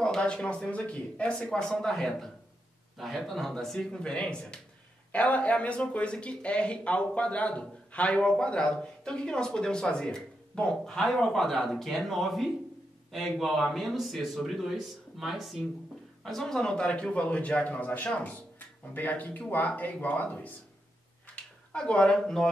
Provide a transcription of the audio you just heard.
Igualdade que nós temos aqui, essa equação da reta não, da circunferência, ela é a mesma coisa que R ao quadrado, raio ao quadrado. Então o que que nós podemos fazer? Bom, raio ao quadrado, que é 9, é igual a menos c sobre 2 mais 5. Mas vamos anotar aqui o valor de A que nós achamos? Vamos pegar aqui que o A é igual a 2. Agora, 9